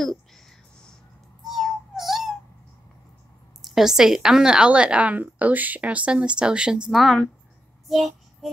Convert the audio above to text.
I'll say I'll let Ocean. I'll send this to Ocean's mom. Yeah.